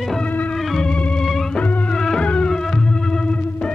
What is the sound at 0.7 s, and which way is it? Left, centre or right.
Organ, centre.